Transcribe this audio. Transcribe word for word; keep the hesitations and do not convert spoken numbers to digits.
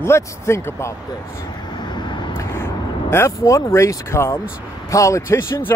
Let's think about this. F one race comes, politicians